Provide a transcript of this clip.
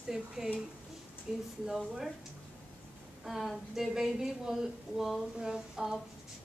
The pay is lower. The baby will grow up.